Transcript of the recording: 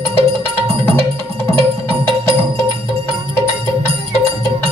(no speech)